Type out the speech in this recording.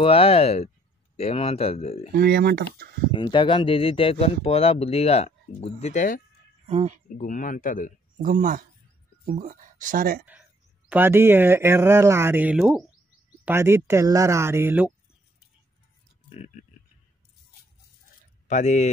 ఏమంటారు అది? ఏమంటారు? ఇంతగాని దిది తేకొని పోరా బుద్ధిగా గుద్దితే గుమ్మ అంటారు. గుమ్మ. సరే, 10 ఎర్ర లారీలు, 10 తెల్ల లారీలు. 10.